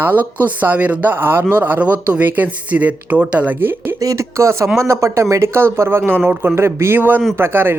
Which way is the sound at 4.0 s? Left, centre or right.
Right.